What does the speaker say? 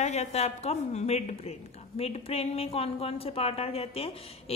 आ जाता है आपका मिड ब्रेन का। मिड ब्रेन में कौन कौन से पार्ट आ जाते हैं?